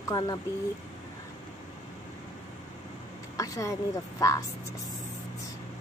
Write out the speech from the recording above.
Gonna be. Actually, I need the fastest.